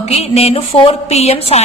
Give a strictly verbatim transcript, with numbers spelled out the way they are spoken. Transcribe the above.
నేను four PM.